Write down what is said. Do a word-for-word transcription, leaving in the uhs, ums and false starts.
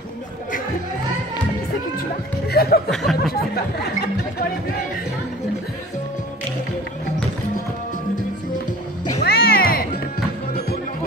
Qui c'est qui tu marques? Je sais pas. Ouais.